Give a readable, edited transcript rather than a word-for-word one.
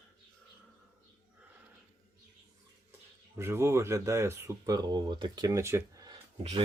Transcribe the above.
Вживу виглядає суперово, таке наче.